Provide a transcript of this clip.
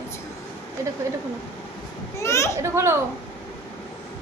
এটা খোলো, এটা খোলো, এটা খোলো।